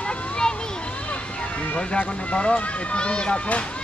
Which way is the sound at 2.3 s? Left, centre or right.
Left.